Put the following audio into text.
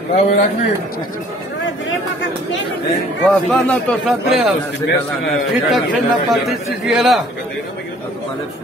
Μπράβο, Ηρακλή. Ο αθάνατος Ανδρέας, κοίταξε να πατήσεις γερά.